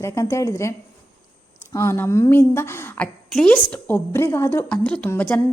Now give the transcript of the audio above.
ಯಾಕಂತ ಹೇಳಿದರೆ ನಮ್ಮಿಂದ ಅಟ್ಲೀಸ್ಟ್ ಒಬ್ರಿಗಾದರೂ, ಅಂದರೆ ತುಂಬ ಜನ.